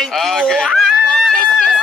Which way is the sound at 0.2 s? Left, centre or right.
Centre.